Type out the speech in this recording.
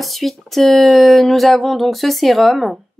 Ensuite, nous avons donc ce sérum.